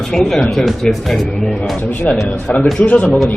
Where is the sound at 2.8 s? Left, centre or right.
Left.